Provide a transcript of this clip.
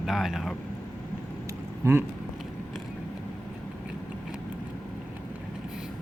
ได้นะครับ